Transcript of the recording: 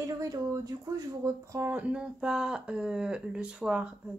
Hello hello, du coup je vous reprends non pas le soir.